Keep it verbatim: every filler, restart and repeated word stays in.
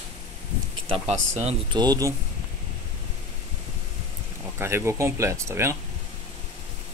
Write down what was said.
Que tá passando todo. Ó, carregou completo, tá vendo?